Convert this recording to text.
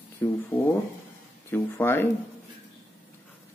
Q4, Q5.